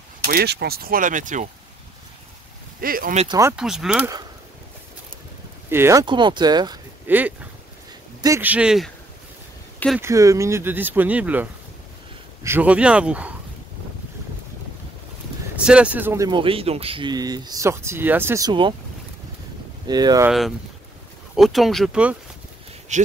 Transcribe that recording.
Vous voyez, je pense trop à la météo. Et en mettant un pouce bleu et un commentaire, et dès que j'ai quelques minutes de disponible, je reviens à vous. C'est la saison des morilles, donc je suis sorti assez souvent. Et autant que je peux,